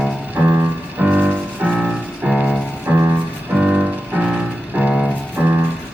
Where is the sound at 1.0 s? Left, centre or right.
Right.